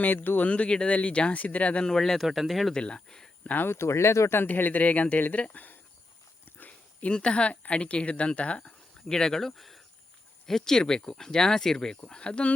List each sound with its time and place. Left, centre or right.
0.0 s speech: left
0.5 s speech: centre
1.9 s speech: centre
2.2 s speech: centre
2.7 s speech: centre
3.5 s speech: left
3.8 s speech: left
4.4 s speech: left
6.7 s speech: centre